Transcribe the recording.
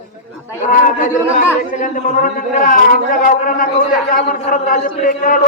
करा, काहीतरी करा, प्रेक्षकांचे मनोरंजन करा. आमच्या गावकऱ्यांना कळू द्या की आपण खरंच राज्यस्तरीय खेळाडू.